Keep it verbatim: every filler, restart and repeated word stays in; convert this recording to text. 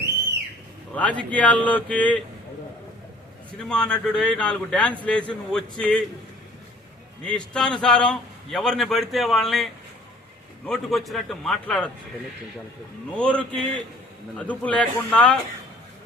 రాజకీయాల్లోకి సినిమా నటుడై నాలుగు డ్యాన్స్లు వేసి నువ్వు వచ్చి నీ ఇష్టానుసారం ఎవరిని పడితే వాళ్ళని నోటుకొచ్చినట్టు మాట్లాడచ్చు. నోరుకి అదుపు లేకుండా.